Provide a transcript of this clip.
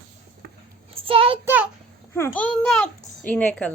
Şeyde inek. İnek.